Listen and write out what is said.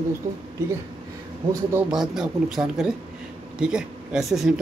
दोस्तों, ठीक है। हो सकता है वो बाद में आपको नुकसान करे, ठीक है। ऐसे सिम्टम।